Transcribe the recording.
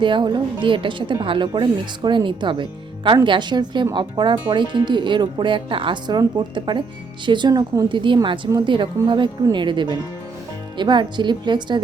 দেওয়া হলো, দিয়ে এটার সাথে ভালো করে মিক্স করে নিতে হবে, কারণ গ্যাসের ফ্লেম অফ করার পরেই কিন্তু এর ওপরে একটা আস্তরণ পড়তে পারে, সেজন্য খুন্তি দিয়ে মাঝে মধ্যে এরকমভাবে একটু নেড়ে দেবেন। এবার চিলি ফ্লেক্সটা।